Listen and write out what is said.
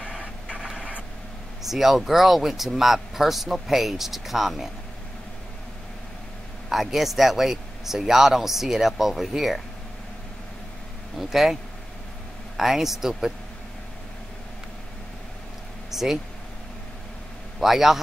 See, old girl went to my personal page to comment. I guess that way so y'all don't see it up over here. Okay? I ain't stupid. See? Why y'all